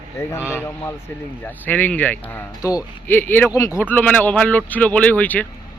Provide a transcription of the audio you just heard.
এইখান থেকে মাল সেলিং যায়। সেলিং যায়। হ্যাঁ। তো এরকম ঘটলো মানে ওভারলোড ছিল বলেই হয়েছে।